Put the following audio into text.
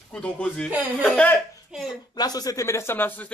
Koute yon koze. La sosyete, medam, la sosyete.